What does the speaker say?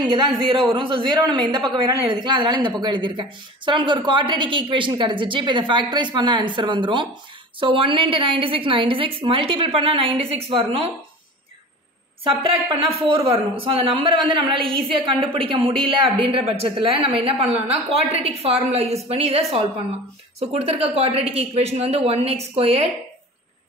இங்கே தான் 0 வரும். ஸோ 0 நம்ம எந்த பக்கம் வேணாலும் எழுதிக்கலாம், அதனால இந்த பக்கம் எழுதியிருக்கேன். ஸோ நமக்கு ஒரு குவாட்ரேட்டிக் ஈக்குவேஷன் கிடச்சிச்சு. இப்போ இதை ஃபேக்டரைஸ் பண்ண ஆன்சர் வந்துடும். So 1 into 96 96, multiple பண்ணால் 96 வரணும், சப்ட்ராக்ட் பண்ணால் 4 வரணும். ஸோ அந்த நம்பரை வந்து நம்மளால் ஈஸியாக கண்டுபிடிக்க முடியல அப்படின்ற பட்சத்தில் நம்ம என்ன பண்ணலாம்னா quadratic formula use பண்ணி இதை சால்வ் பண்ணலாம். ஸோ கொடுத்துருக்க குவாட்ரேட்டிக் ஈக்குவேஷன் வந்து 1x square.